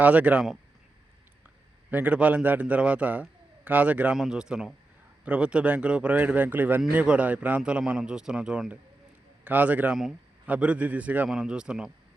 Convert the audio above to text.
కాజ గ్రామం వెంకటపాలెం దాటిన తర్వాత కాజ గ్రామం చూస్తున్నాం. ప్రభుత్వ బ్యాంకులు, ప్రైవేట్ బ్యాంకులు ఇవన్నీ కూడా ఈ ప్రాంతంలో మనం చూస్తున్నాం. చూడండి, కాజ గ్రామం అభివృద్ధి దిశగా మనం చూస్తున్నాం.